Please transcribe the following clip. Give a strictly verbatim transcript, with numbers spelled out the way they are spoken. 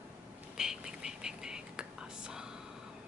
Big, big, big, big, big. Awesome.